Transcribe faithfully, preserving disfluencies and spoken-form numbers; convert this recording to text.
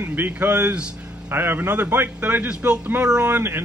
Because I have another bike that I just built the motor on, and